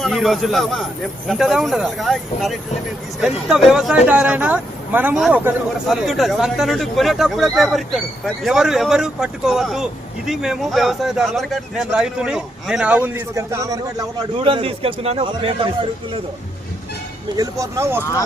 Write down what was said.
ఈ రోజుల్లో ఉంటదా ఉండదా? ఎంత వ్యవసాయదారైనా మనము ఒక సంత ఉంటుంది. సంత నుండి కొనేటప్పుడే పేపర్ ఇస్తాడు. ఎవరు ఎవరు పట్టుకోవద్దు, ఇది మేము వ్యవసాయదారులు, నేను రైతుని, నేను ఆవుని తీసుకెళ్తున్నాను, నేను దూడని తీసుకెళ్తున్నాను, ఒక పేపర్ ఇస్తాడు. వెళ్ళిపోతున్నాం, వస్తున్నాం.